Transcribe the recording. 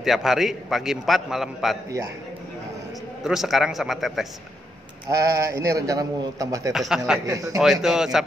Tiap hari pagi 4, malam 4. Iya. Terus sekarang sama tetes. Ini rencana mau tambah tetesnya lagi. Oh, itu.